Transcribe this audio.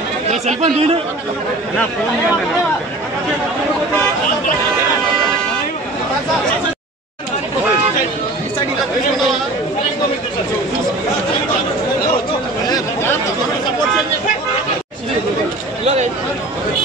Cell phone తీయండి. నా phone.